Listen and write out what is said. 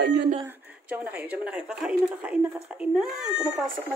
Nyo na. Diyan muna kayo, diyan muna kayo. Kakain na, kakain na, kakain na. Pumapasok na.